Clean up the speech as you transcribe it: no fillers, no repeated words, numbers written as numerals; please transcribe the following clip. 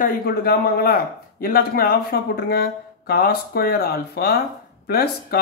Equal to காமாங்களா? எல்லாத்துக்குமே alpha போட்டுருங்க. Cos square alpha plus.